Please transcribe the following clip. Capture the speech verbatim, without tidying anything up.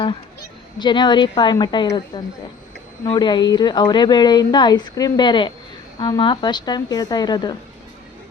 ಜನವರಿ five ಮಟ್ಟ ಇರುತ್ತಂತೆ. ನೋಡಿ, ಐರು ಅವರೆಬೇಳೆಯಿಂದ ಐಸ್ ಕ್ರೀಮ್ ಬೇರೆ. ಅಮ್ಮ ಫಸ್ಟ್ ಟೈಮ್ ಕೇಳ್ತಾ ಇರೋದು.